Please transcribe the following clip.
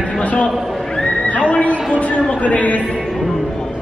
きましょう。顔にご注目です。